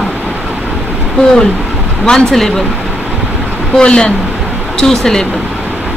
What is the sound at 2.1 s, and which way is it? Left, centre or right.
Speech, centre.